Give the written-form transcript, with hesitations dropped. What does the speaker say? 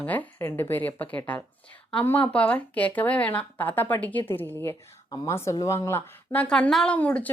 ரெண்டு பேர் எப்போ கேட்டாலும். அம்மா அப்பாவை கேட்கவே வேணாம், தாத்தா பாட்டிக்கே தெரியலையே. அம்மா சொல்லுவாங்களாம், நான் கண்ணால் முடிச்சு.